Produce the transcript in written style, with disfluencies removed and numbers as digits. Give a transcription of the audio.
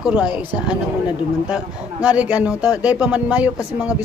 Kuro ay isa ano muna duman ta. Ngarig ano ta, dai pa man mayo pa si mga.